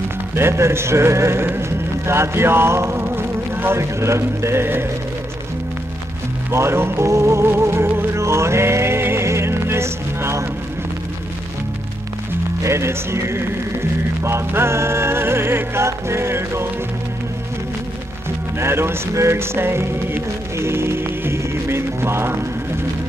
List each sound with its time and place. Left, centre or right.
0.4 s speech: right
6.5 s music: right
12.6 s music: right
18.6 s music: right